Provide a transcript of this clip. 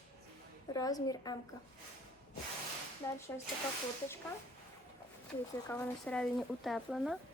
Розмір М. Далі ось така курточка. Дивіться, яка вона всередині утеплена.